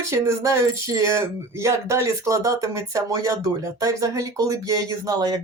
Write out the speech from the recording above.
Не знаючи, як далі складатиметься моя доля. Та й взагалі, коли б я її знала, як